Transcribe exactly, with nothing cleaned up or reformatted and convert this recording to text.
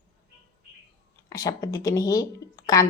अशा पद्धतीने हे कांदा.